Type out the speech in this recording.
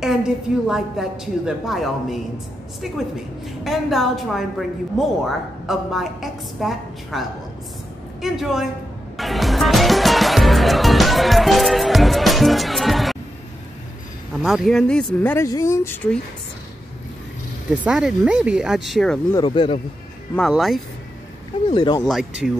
And if you like that too, then by all means, stick with me and I'll try and bring you more of my expat travels. Enjoy. I'm out here in these Medellin streets. Decided maybe I'd share a little bit of my life. I really don't like to